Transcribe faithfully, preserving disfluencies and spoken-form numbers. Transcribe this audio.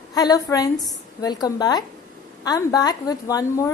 Hello friends, welcome back. I'm back with one more.